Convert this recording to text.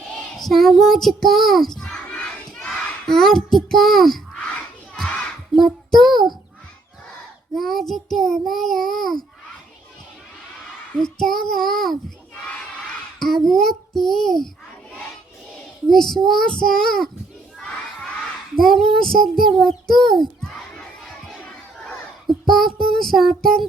ಸಾಮಾಜಿಕ, ಆರ್ಥಿಕ ಮತ್ತು ರಾಜಕೀಯ ನ್ಯಾಯ, ವಿಚಾರ, ಅಭಿವ್ಯಕ್ತಿ, ವಿಶ್ವಾಸ, ಧರ್ಮಶ್ರದ್ಧೆ ಮತ್ತು ಉಪಾಸನ ಸ್ವಾತಂತ್ರ್ಯ.